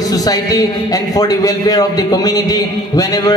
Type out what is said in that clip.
Society and for the welfare of the community whenever.